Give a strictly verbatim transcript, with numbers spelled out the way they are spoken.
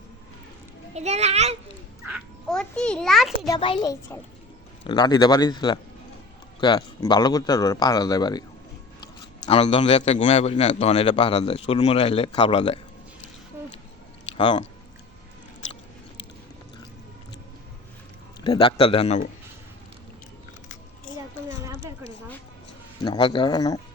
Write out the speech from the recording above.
এটা না অতি লাঠি দবাই লেগেছে। লাঠিতে বাড়ি দিছিল কে? ভালো করতে পারবো, পাহারা দেয় বাড়ি। আমরা যখন রাতে ঘুমায় পারি না, তখন এটা পাহারা দেয়, চুরমুরে আইলে খাবলা দেয়। হ্যাঁ, এটা ডাক্তার ধ্যান নেবো। এটা তুমি আবার করে দাও। না, হয়তো না।